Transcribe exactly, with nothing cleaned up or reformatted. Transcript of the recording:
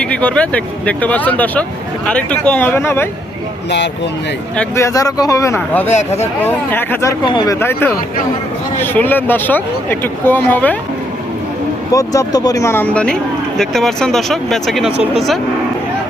বিক্রি করবে। দেখ- দেখতে পাচ্ছেন দর্শক। আর একটু কম হবে না ভাই? না, আর কম নেই। এক দুই হাজারও কম হবে না? হবে, এক হাজার কম। এক হাজার কম হবে, তাই তো শুনলেন দর্শক, একটু কম হবে। পর্যাপ্ত পরিমাণ আমদানি দেখতে পাচ্ছেন দর্শক, বেচা কিনা চলতেছে।